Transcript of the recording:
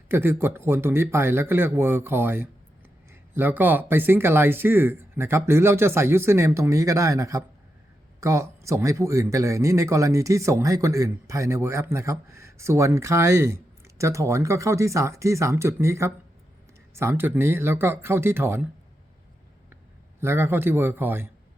ก็คือกดโอนตรงนี้ไปแล้วก็เลือก WorldCoin แล้วก็ไป sync กับรายชื่อนะครับ หรือเราจะใส่ username ตรงนี้ก็ได้นะครับ ก็ส่งให้ผู้อื่นไปเลย นี่ในกรณีที่ส่งให้คนอื่นภายใน World App นะครับ ส่วนใครจะถอนก็เข้าที่3จุดนี้ครับ 3 จุดนี้แล้วก็เข้าที่ถอน แล้วก็เข้าที่ WorldCoin